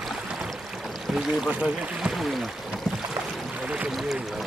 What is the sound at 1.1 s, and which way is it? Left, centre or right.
Speech, centre.